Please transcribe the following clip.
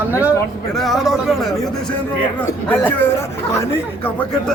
എടാ, ആ ഡോക്ടറാണ് നീ ഉദ്ദേശിക്കുന്ന ഡോക്ടറാ. നെഞ്ചുവേദന, പനി, കഫക്കെട്ട്.